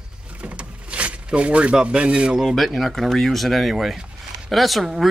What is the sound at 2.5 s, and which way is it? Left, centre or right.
Speech, centre.